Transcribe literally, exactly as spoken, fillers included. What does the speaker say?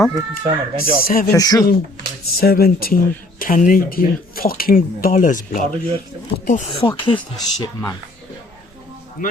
Seventeen, seventeen Canadian fucking dollars, blood. What the fuck is this shit, man?